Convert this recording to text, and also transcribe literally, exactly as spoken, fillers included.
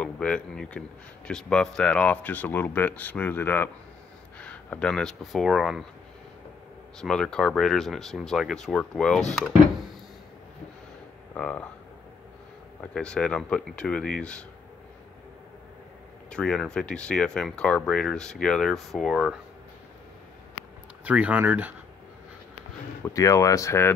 Little bit, and you can just buff that off just a little bit, smooth it up. I've done this before on some other carburetors and it seems like it's worked well. So uh, like I said, I'm putting two of these three hundred fifty C F M carburetors together for three hundred with the L S head.